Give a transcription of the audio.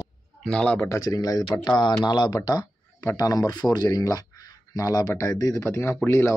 நாலா பட்டா, சரிங்களா? இது பட்டா நாலா பட்டா, பட்டா நம்பர் 4, சரிங்களா? நாலா பட்டா இது. இது பார்த்திங்கன்னா புள்ளியில்.